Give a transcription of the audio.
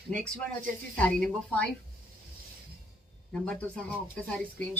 Next one వచ్చేసి sari number 5. నెంబర్తో సహా ఒక్కసారి స్క్రీన్.